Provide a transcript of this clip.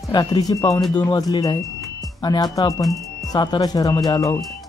रात्रीचे 1:45 वाजलेले आहे आणि आता आपण सातारा शहरामध्ये आलो आहोत.